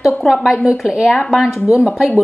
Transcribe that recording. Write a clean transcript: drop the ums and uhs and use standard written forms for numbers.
ផ្ទុកគ្រាប់បែកនុយក្លេអ៊ែរបានចំនួន24